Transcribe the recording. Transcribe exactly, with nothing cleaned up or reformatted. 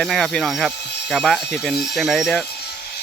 นะครับพี่น้องครับกระบะที่เป็นจังไดเดี๋ยว